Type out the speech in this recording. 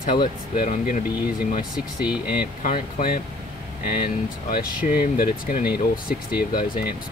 Tell it that I'm going to be using my 60 amp current clamp, and I assume that it's going to need all 60 of those amps.